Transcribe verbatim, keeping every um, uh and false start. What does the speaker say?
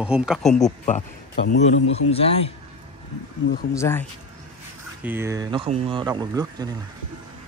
Hôm các hôm bụp và và mưa nó mưa không dai, mưa không dai thì nó không đọng được nước, cho nên là.